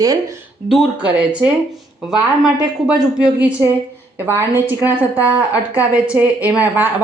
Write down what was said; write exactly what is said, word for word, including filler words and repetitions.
તેલ દૂર કરે છે. વાળ માટે ખૂબ જ ઉપયોગી છે. વાળને ચીકણા થતાં અટકાવે છે. એમાં.